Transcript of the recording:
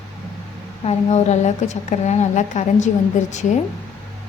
பாருங்கள், ஓரளவுக்கு சர்க்கரைலாம் நல்லா கரைஞ்சி வந்துருச்சு.